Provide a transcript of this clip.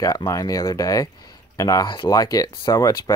Got mine the other day, and I like it so much better.